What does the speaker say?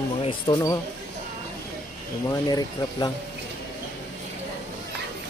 Mga stone oh. Yung mga nirikrap lang.